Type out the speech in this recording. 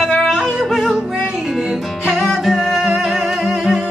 I will reign in heaven.